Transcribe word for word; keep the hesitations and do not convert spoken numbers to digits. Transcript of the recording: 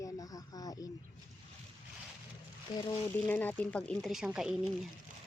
Yan, nakakain. Pero di na natin pag-interest ang kainin yan.